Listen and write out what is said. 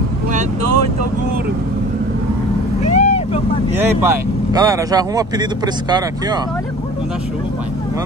Tu é doido, Toguro. Ih, meu pai. E aí, pai? Galera, já arruma um apelido pra esse cara aqui, ó. Manda chuva, pai.